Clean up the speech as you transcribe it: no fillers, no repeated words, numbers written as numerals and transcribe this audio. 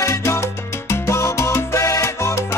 Ellos, cómo se goza.